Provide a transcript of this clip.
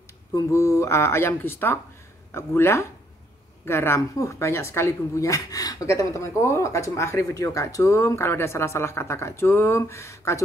Bumbu ayam gistok, gula, garam. Banyak sekali bumbunya. Oke teman-temanku, Kak Jum akhiri video Kak Jum. Kalau ada salah-salah kata Kak Jum.